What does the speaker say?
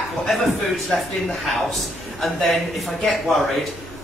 Whatever food's left in the house, and then if I get worried,